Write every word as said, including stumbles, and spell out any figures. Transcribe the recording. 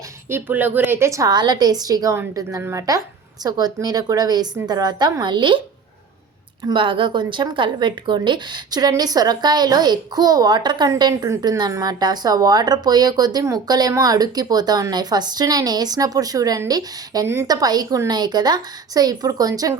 ఈ పుల్లగూర అయితే చాలా టేస్టీగా ఉంటుందన్నమాట. సో కొత్తిమీర కూడా వేసిన తర్వాత మళ్ళీ బాగా కొంచెం కలబెట్టుకోండి. చూడండి, సొరకాయలో ఎక్కువ వాటర్ కంటెంట్ ఉంటుందన్నమాట. సో ఆ వాటర్ పోయే కొద్దీ ముక్కలేమో అడుక్కిపోతూ ఉన్నాయి. ఫస్ట్ నేను వేసినప్పుడు చూడండి ఎంత పైకి ఉన్నాయి కదా. సో ఇప్పుడు కొంచెం.